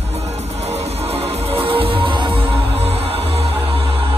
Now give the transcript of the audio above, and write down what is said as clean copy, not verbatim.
(no speech)